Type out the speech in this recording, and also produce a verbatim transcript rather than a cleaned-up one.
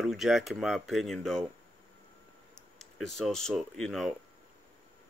Badou Jack, in my opinion, though, is also, you know,